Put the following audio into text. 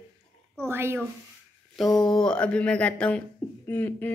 Ohio. तो अभी मैं गाता हूँ।